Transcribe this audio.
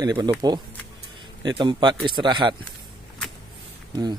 Ini pendopo. Ini tempat istirahat.